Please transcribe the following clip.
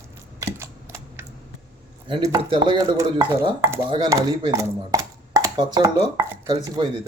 And ఇప్పుడు తెల్లగడ్డ కూడా చూసారా, బాగా నలిగిపోయింది అనమాట, పచ్చళ్ళలో కలిసిపోయింది.